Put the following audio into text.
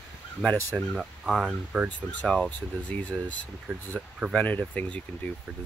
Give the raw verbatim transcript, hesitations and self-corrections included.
medicine on birds themselves and diseases and pre- preventative things you can do for diseases.